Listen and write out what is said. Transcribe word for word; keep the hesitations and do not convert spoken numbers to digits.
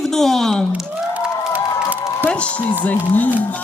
Перший загін.